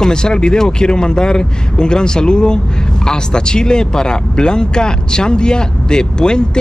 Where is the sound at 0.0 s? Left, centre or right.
Left.